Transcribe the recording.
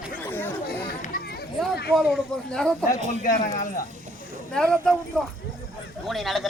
ஏன் கோல விட போற? நேரத்தை கொள்கிறாங்க ஆளுங்க. நேரத்தை விட்டுறோம். மூணு நடக்கிற.